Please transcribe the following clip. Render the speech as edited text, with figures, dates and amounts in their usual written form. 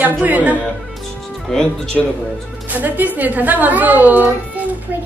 ཡག་པོ་ཡོད་ན། གོན་འདི་བྱེད་ལ་གོན། ད་ལྟ་ཏིས་ནས་ད་ལྟ་ང་ཚོ།